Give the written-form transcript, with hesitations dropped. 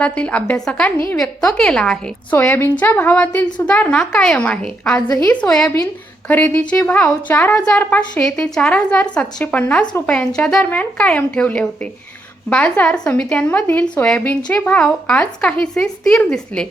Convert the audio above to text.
अभ्यासकांनी व्यक्त केला आहे. सोयाबीनच्या भावातील सुधारणा कायम आहे. आजही सोयाबीन खरेदीचे भाव 4500 ते 4750 रुपयांच्या दरम्यान कायम ठेवले होते. बाजार समित्यांमधील सोयाबीनचे भाव आज काहीसे स्थिर दिसले.